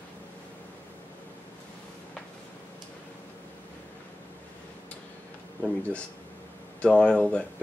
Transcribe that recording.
Let me just dial that